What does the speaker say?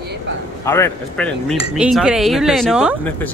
A ver, esperen, mi chat, Increíble, ¿no? Necesito.